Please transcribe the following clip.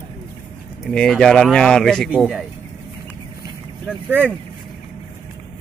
Ini jalannya risiko. Selenteng.